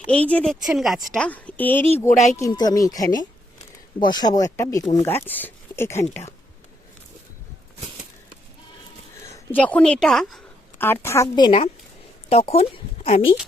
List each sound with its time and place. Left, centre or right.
0.0 s a woman's voice: centre
2.0 s speech: left
2.4 s speech: centre
9.3 s a woman's voice: centre; by 13.3 s left